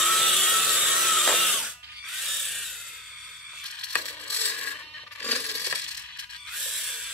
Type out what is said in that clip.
(no speech)